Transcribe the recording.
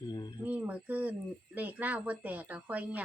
มีเมื่อคืนเลขลาวบ่แตกก็ค่อยเงียบ